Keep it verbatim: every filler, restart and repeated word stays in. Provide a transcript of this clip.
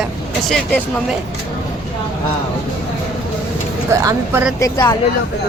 कशी taste mummy? आम्ही परत एकदा आलेलो.